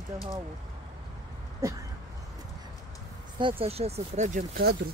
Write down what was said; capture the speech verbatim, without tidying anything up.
De haur. Stați așa să tragem cadrul.